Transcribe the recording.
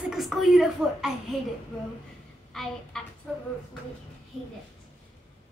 Like a school uniform. I hate it, bro. I absolutely hate it.